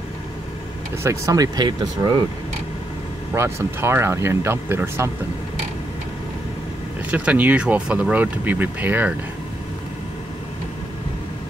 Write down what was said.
It's like somebody paved this road, brought some tar out here and dumped it or something. It's just unusual for the road to be repaired.